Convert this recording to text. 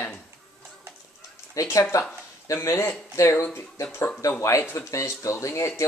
They kept on. The minute the whites would finish building it, they